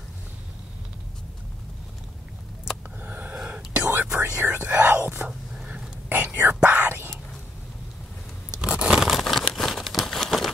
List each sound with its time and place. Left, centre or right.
3.0 s gasp: right
3.4 s whispering: centre
8.5 s tearing: centre
9.5 s crumpling: centre